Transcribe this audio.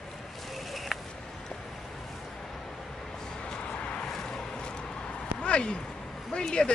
Vai, vai lì.